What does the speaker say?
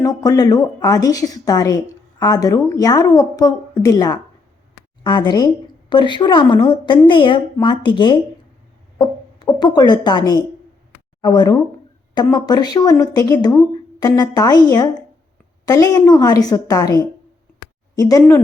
ಕೊಲ್ಲಲು ಆದೇಶಿಸುತ್ತಾರೆ. ಆದರೂ ಯಾರೂ ಒಪ್ಪುವುದಿಲ್ಲ. ಆದರೆ ಪರಶುರಾಮನು ತಂದೆಯ ಮಾತಿಗೆ ಒಪ್ಪಿಕೊಳ್ಳುತ್ತಾನೆ. ಅವರು ತಮ್ಮ ಪರಶುವನ್ನು ತೆಗೆದು ತನ್ನ ತಾಯಿಯ ತಲೆಯನ್ನು ಹಾರಿಸುತ್ತಾರೆ. ಇದನ್ನು.